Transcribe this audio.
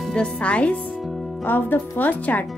The size of the first chart